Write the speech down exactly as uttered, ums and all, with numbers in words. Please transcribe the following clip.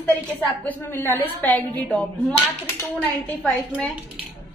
इस तरीके से आपको इसमें मिलने वाले स्पैगेटी टॉप मात्र to ninety five में।